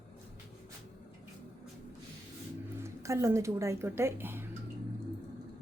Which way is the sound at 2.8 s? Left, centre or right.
Centre.